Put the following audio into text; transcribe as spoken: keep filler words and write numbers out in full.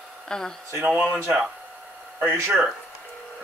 Uh-huh. So you don't want lunch out? Are you sure?